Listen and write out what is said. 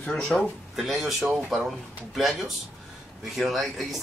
¿Un show? Tenía yo show para un cumpleaños. Me dijeron, ahí está.